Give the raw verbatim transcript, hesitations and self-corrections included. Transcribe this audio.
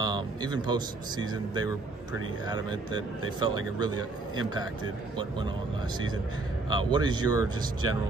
Um, even postseason, they were pretty adamant that they felt like it really impacted what went on last season. Uh, what is your just general